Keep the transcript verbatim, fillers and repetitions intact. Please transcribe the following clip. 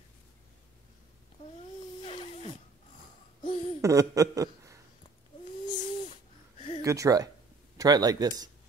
Good try. Try it like this.